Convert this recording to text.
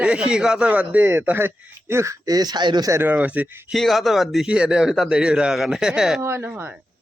এই সি কোৱাটো বাদ দে তই। ইহ, এই চাইডো চাইডো কৈছে, সি কোৱাটো বাদ দি, সি এনে তাত দেৰি হৈ থকাৰ কাৰণে। নহয় নহয়।